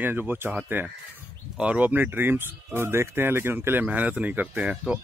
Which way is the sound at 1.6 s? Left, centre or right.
Right.